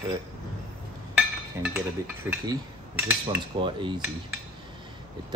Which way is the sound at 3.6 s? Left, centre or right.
Centre.